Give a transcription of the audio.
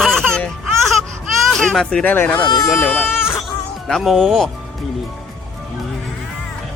โอเค เฮ้ยมาซื้อได้เลยนะแบบนี้รวดเร็วมาก นะโม นี่นี่